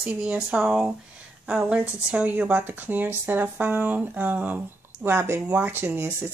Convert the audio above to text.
CVS haul. I wanted to tell you about the clearance that I found. Well, I've been watching this. It's